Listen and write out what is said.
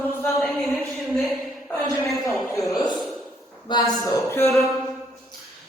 Eminim. Şimdi önce metni okuyoruz. Ben size okuyorum.